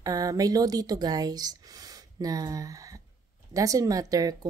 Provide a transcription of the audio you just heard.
May law dito, guys, na doesn't matter kung